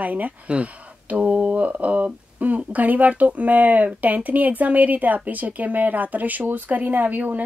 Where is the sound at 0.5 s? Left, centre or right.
Right.